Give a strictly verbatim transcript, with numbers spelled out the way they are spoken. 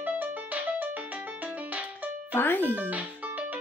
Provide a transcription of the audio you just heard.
Five.